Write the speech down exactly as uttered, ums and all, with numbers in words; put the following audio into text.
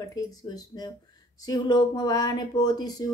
ठीक शिव शिवलोक मवाने पोती शिव।